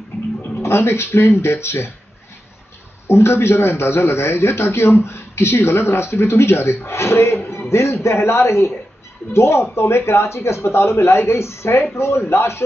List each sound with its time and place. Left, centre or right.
0.6 s a man's voice: left
3.1 s a man's voice: left